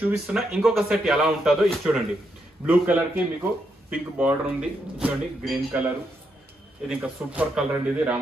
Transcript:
చూపిస్తున్నా ఇంకొక సెట్ ఎలా ఉంటుందో ఇది చూడండి. బ్లూ కలర్ కి మీకు పింక్ బార్డర్ ఉంది. చూడండి గ్రీన్ కలర్, ఇది ఇంకా సూపర్ కలర్ అండి. ఇది.